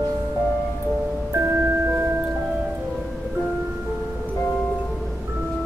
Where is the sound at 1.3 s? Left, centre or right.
Right.